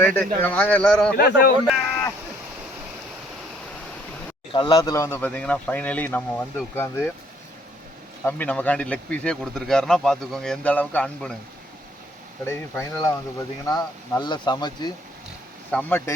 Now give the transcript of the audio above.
Right, வாங்க எல்லாரும். கல்லாத்துல வந்து பார்த்தீங்கன்னா ஃபைனலி நம்ம வந்து உட்காந்து தம்பி நமக்காண்டி லெக் பீஸே கொடுத்துருக்காருன்னா பார்த்துக்கோங்க எந்த அளவுக்கு அன்புன்னு. கடைசி ஃபைனலாக வந்து பார்த்தீங்கன்னா நல்லா சமைச்சு செம்ம.